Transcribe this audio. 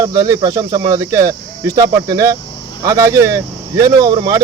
ಸಂದರ್ಭದಲ್ಲಿ ಪ್ರಶಂಸೆ ಮಾಡೋದಕ್ಕೆ ಇಷ್ಟಪಡ್ತೀನಿ. ಹಾಗಾಗಿ ಏನು ಅವರು ಮಾಡಿ.